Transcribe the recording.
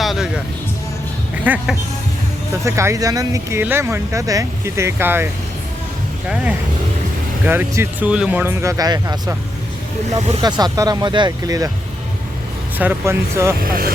आलोय का? तसं काही जणांनी केलंय म्हणतात आहे की ते काय काय घरची चूल म्हणून का काय असं कोल्हापूर का सातारामध्ये ऐकलेलं सरपंच असं.